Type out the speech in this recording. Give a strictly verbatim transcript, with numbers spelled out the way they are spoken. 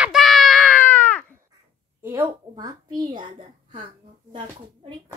Eu, uma piada. Ah, não dá como brincar.